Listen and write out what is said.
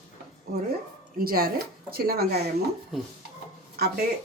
ஒரு 5-6 சின்ன வெங்காயமும் அப்படியே.